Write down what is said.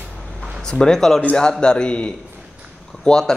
Sebenarnya kalau dilihat dari kekuatan